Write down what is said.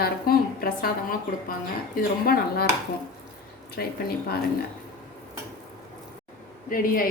எல்லாருக்கும் பிரசாதமாக கொடுப்பாங்க. இது ரொம்ப நல்லாயிருக்கும். ட்ரை பண்ணி பாருங்கள். ரெடி.